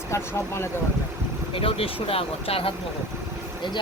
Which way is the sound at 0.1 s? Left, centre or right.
Left.